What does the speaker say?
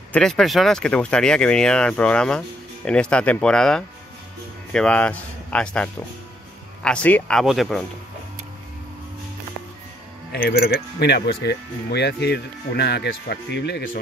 Tres personas que te gustaría que vinieran al programa en esta temporada que vas a estar tú. Así, a bote pronto. Pero que, mira, pues que voy a decir una que es factible, que son